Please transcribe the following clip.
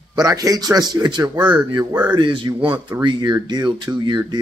But I can't trust you at your word. And your word is you want 3-year deal, 2-year deal.